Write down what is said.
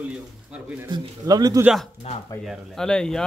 Lovely, તું જા. ના ભાઈ યાર. અલે યાર.